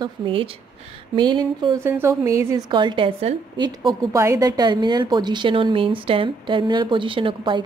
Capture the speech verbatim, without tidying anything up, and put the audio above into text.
Of maize. Male inflorescence of maize is called tassel. It occupy the terminal position on main stem. Terminal position occupy.